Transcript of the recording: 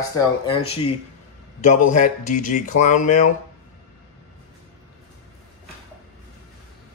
Pastel Enchi double het DG clown male.